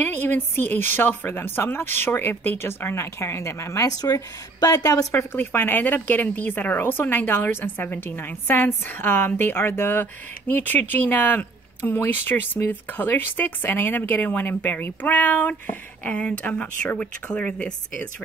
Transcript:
Didn't even see a shelf for them, so I'm not sure if they just are not carrying them at my store, but that was perfectly fine. I ended up getting these that are also $9.79. They are the Neutrogena Moisture Smooth Color Sticks, and I ended up getting one in berry brown, and I'm not sure which color this is.